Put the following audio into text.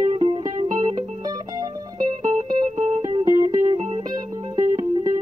(no speech)